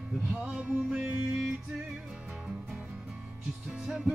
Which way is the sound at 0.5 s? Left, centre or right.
Centre.